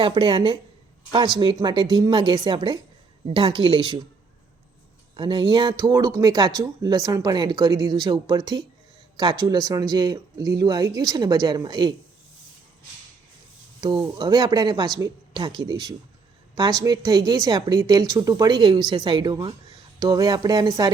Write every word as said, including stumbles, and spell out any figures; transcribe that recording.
આપણે આને પાંચ મિનિટ માટે ધીમા ગેસે આપણે ઢાંકી લઈશું. અને અહીંયા થોડુંક મેં કાચું લસણ પણ એડ કરી દીધું છે ઉપરથી. કાચું લસણ જે લીલું આવી ગયું છે ને બજારમાં એ. તો હવે આપણે આને પાંચ મિનિટ ઢાંકી દઈશું. પાંચ મિનિટ થઈ ગઈ છે આપણી, તેલ છૂટું પડી ગયું છે સાઈડોમાં. તો હવે આપણે આને સારી